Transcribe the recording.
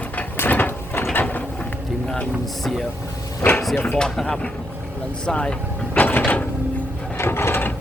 ทีมงานเสียฟอร์ดนะครับหลังทราย